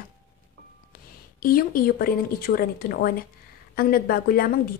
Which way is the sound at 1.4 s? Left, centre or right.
Left.